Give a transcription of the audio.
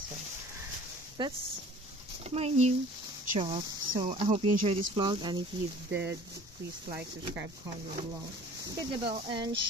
So that's my new job. So I hope you enjoyed this vlog, and if you did, please like, subscribe, comment below, hit the bell, and